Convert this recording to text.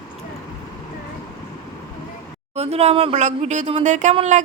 বন্ধুরা, আমার blog video তোমাদের কেমন লাগে?